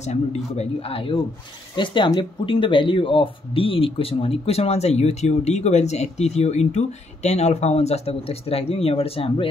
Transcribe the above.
चाहिँ हाम्रो डीको भ्याल्यु आयो। त्यस्तै हामीले putting the value of d in equation one, equation one चाहिँ यो थियो, डीको भ्याल्यु चाहिँ यति थियो, into tan alpha one जस्ताको त्यस्तै राखिदिउँ। यहाँबाट चाहिँ हाम्रो।